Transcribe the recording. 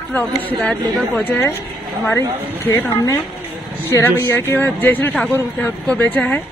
Office शिकायत लेकर पहुंचे हैं। हमारे खेत हमने शेरा भैया के जयश्री ठाकुर को बेचा है।